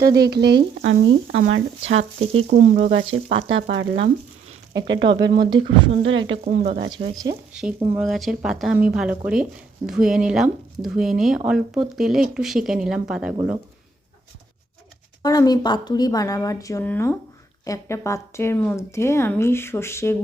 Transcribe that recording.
তো দেখলেই আমি আমার ছাদ থেকে কুমড়ো গাছের পাতা পারলাম। একটা টবের মধ্যে খুব সুন্দর একটা কুমড়ো গাছ হয়েছে, সেই কুমড়ো গাছের পাতা আমি ভালো করে ধুয়ে নিলাম। ধুয়ে নিয়ে অল্প তেলে একটু সেঁকে নিলাম পাতাগুলো। আর আমি পাতুরি বানাবার জন্য একটা পাত্রের মধ্যে আমি সর্ষে।